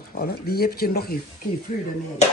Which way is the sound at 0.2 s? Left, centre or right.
Left.